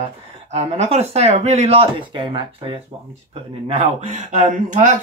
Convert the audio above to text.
And I've got to say, I really like this game actually. That's what I'm just putting in now. I